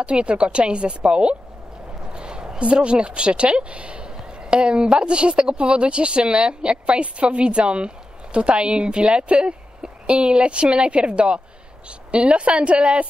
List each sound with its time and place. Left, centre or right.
0.0 s speech: right
2.1 s a sound: right
2.6 s speech: right